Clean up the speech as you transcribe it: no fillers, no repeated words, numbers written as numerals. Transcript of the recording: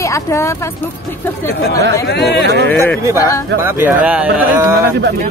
Ada Facebook. Oke. Gini Pak, maaf ya. Gimana sih, Pak?